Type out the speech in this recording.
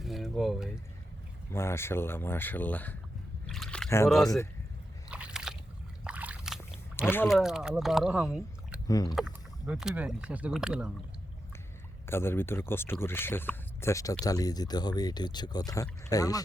বড় ভাই। মাশাল্লাহ মাশাল্লাহ। হ্যাঁ, বড় আছে। আমার আলাদা আরো হামু। হুম। করতে পারি, চেষ্টা করতে পারলাম। কাদার ভিতরে কষ্ট করে চেষ্টা চালিয়ে যেতে হবে, এটা হচ্ছে কথা।